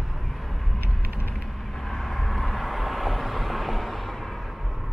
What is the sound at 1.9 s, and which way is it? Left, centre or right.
Vehicle, centre.